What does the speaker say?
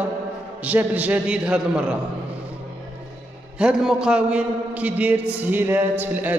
جاب الجديد هاد المرة. هاد المقاول كيدير تسهيلات في.